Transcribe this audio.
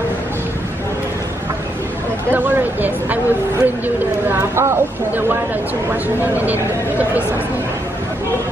Don't worry, yes, I will bring you the water to wash your hand and then put the fish sauce here.